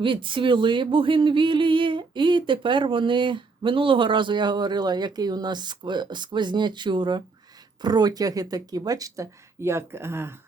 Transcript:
Відцвіли бугенвілії, і тепер вони. Минулого разу я говорила, який у нас сквознячура, протяги такі, бачите, як.